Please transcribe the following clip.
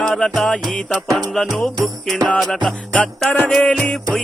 ఈత పండ్లను బుక్కినారట, గత్తరదేలి.